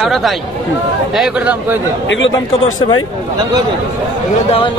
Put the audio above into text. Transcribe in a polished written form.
এগুলোর দাম কত আসছে ভাই? এগুলোর দাম।